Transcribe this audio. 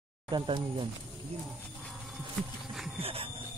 Kanta niyo dyan.